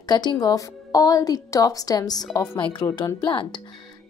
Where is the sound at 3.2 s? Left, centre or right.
Left.